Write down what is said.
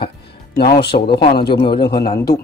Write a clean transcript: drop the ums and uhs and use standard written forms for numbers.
然后手的话呢就没有任何难度。